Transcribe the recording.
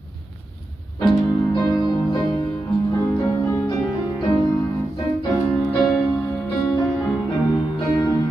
(no speech)